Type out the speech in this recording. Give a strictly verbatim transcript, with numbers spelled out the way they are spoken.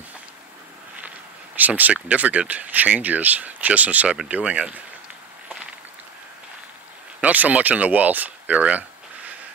Some significant changes just since I've been doing it. Not so much in the wealth area.